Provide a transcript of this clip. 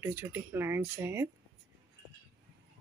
छोटे छोटे प्लांट्स आहेत.